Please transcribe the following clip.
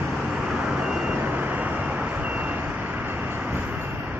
(no speech)